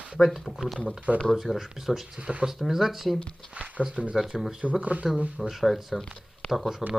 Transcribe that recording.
Давайте покрутимо тепер розіграш пісочниці та кастомізації. Кастомізацію ми всю викрутили, лишається також одна.